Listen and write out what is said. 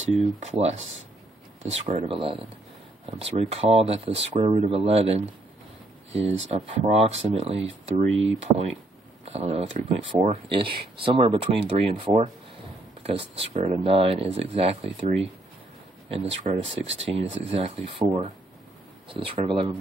2 plus the square root of 11. So recall that the square root of 11 is approximately 3.4-ish, somewhere between 3 and 4, because the square root of 9 is exactly 3, and the square root of 16 is exactly 4. So the square root of 11